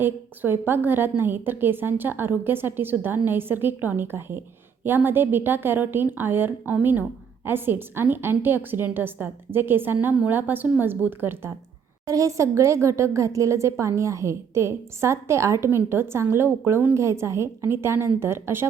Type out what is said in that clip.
एक स्वयंपाकघरात नाही तर केसांच्या आरोग्यासाठी सुद्धा नैसर्गिक टॉनिक आहे. यामध्ये beta carotene, iron, amino acids आणि अँटीऑक्सिडंट असतात, जे केसांना मुळापासून मजबूत करतात. तर हे सगळे घटक घातलेलं जे पाणी आहे ते 7 ते 8 मिनटं चांगलं उकळवून घ्यायचं आहे आणि त्यानंतर अशा.